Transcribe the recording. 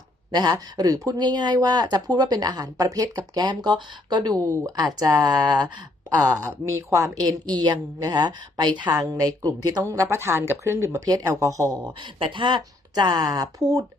นะคะหรือพูดง่ายๆว่าจะพูดว่าเป็นอาหารประเภทกับแกล้มก็ดูอาจจะ มีความเอ็นเอียงนะคะไปทางในกลุ่มที่ต้องรับประทานกับเครื่องดื่มประเภทแอลกอฮอล์แต่ถ้าจะพูด